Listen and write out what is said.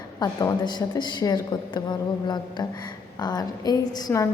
আর তোমাদের সাথে শেয়ার করতে পারবো ব্লগটা। আর এই স্নান।